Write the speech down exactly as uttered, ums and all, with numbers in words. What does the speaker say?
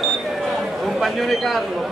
Compagnone Carlo.